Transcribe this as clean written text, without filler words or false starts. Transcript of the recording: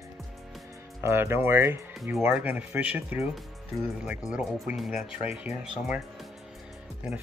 Don't worry, you are gonna fish it through like a little opening that's right here somewhere. You're gonna